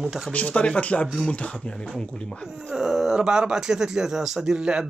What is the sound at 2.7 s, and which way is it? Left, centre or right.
Speech, centre.